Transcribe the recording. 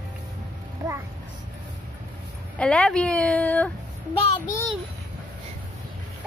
I love you! Baby.